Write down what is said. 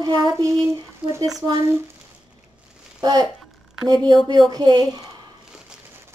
Happy with this one, but maybe it'll be okay.